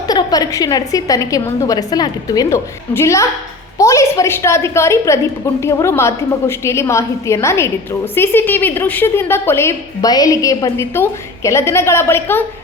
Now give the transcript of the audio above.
ಪರೀಕ್ಷೆ ನಡೆಸಿ ತನಿಖೆ ಮುಂದುವರೆಸಲಾಗಿತ್ತು ಎಂದು ಜಿಲ್ಲಾ ಪೊಲೀಸ್ ವರಿಷ್ಠಾಧಿಕಾರಿ ಪ್ರದೀಪ್ ಗುಂಟಿಯವರು ಮಾಧ್ಯಮಗೋಷ್ಠಿಯಲ್ಲಿ ಮಾಹಿತಿಯನ್ನ ನೀಡಿದ್ರು. ಸಿಸಿಟಿವಿ ದೃಶ್ಯದಿಂದ ಕೊಲೆ ಬಯಲಿಗೆ ಬಂದಿತ್ತು. ಕೆಲ ದಿನಗಳ ಬಳಿಕ